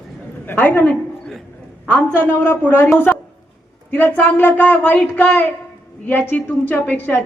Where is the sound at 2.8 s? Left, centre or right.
Left.